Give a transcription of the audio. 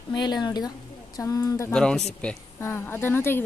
ಮೇಲೆ ನೋಡಿದ ಚಂದ ಬ್ರೌನ್ ಸಿಪ್ಪೆ. ಅದನ್ನು ತೆಗಿಬೇಕು.